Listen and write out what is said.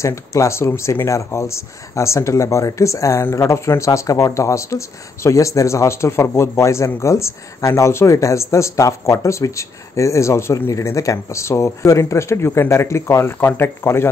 Classroom, seminar halls, central laboratories, and a lot of students ask about the hostels. So yes, there is a hostel for both boys and girls, and also it has the staff quarters, which is also needed in the campus. So if you are interested, you can directly contact college.